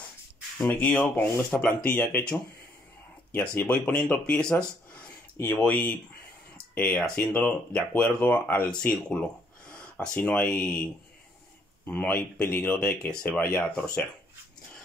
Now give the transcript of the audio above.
Me guío con esta plantilla que he hecho y así voy poniendo piezas y voy haciéndolo de acuerdo al círculo. Así no hay peligro de que se vaya a torcer.